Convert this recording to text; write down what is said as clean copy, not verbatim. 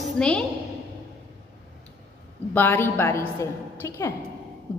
उसने बारी बारी से, ठीक है,